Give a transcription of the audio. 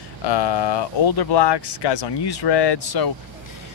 Older blacks, guys on used reds. So.